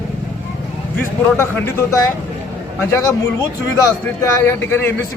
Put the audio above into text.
वीज पुरवठा खंडित होत आहे आणि ज्या काय मूलभूत सुविधा असतील त्या या ठिकाणी MSC.